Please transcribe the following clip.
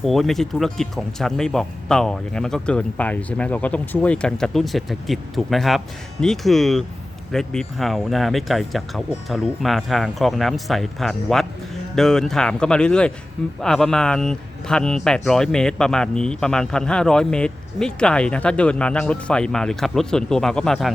โอ้ยไม่ใช่ธุรกิจของฉันไม่บอกต่ออย่างนั้นมันก็เกินไปใช่ไหมเราก็ต้องช่วยกันกระตุ้นเศรษฐกิจถูกไหมครับ นี่คือ Red Beef House นะฮะไม่ไกลจากเขาอกทะลุมาทางคลองน้ำใสผ่านวัด เดินถามก็มาเรื่อยๆประมาณ 1,800 เมตร ประมาณนี้ประมาณ 1,500 เมตร ไม่ไกลนะ ถ้าเดินมานั่งรถไฟมาหรือขับรถส่วนตัวมาก็มาทาง